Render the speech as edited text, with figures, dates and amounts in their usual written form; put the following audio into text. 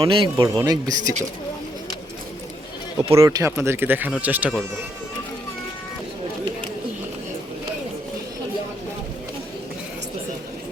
অনেক বড়, অনেক বিস্তৃত। উপরে উঠে আপনাদেরকে দেখানোর চেষ্টা করব।